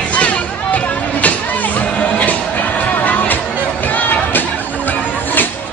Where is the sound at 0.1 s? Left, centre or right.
Left.